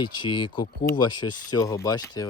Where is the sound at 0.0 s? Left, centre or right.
Centre.